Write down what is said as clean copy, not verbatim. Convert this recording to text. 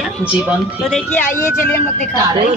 জীবন। तो देखिए, आइए चलिए हम लोग दिखा।